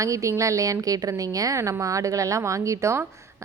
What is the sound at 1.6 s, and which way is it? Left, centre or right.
A woman's voice, right.